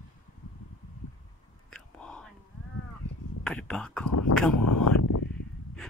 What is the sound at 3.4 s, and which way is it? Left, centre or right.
Whispering, centre.